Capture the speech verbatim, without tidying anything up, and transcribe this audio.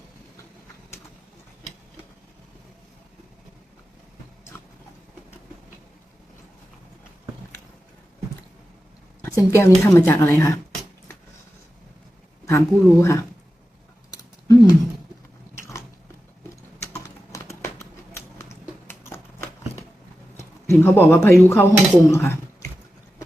เส้นแก้วนี้ทำมาจากอะไรคะ ถามผู้รู้ค่ะ อืม เห็นเขาบอกว่าพายุเข้าฮ่องกงเหรอคะ